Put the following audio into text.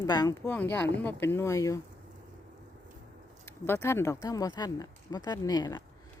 บางพ่วงย่านมันบ่เป็นหน่วยอยู่ บ่ทันดอกทั้งบ่ทันน่ะบ่ทันแน่ล่ะ